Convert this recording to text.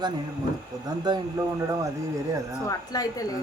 కానీ పొద్దంతా ఇంట్లో ఉండడం అది వేరే కదా. సో అట్లా అయితే లేదు.